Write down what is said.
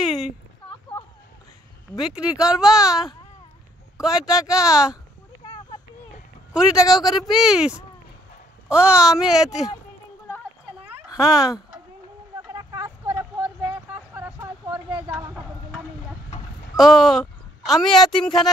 বিক্রি করবা? কয় টাকা? 20 টাকা করে পিস। ও আমি হ্যাঁ, ও আমি এতিমখানা।